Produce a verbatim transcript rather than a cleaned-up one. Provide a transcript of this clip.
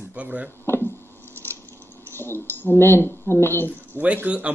Pas vrai? Amen. Amen. Vous voyez que en